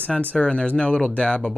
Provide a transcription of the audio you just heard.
Sensor, and there's no little dab of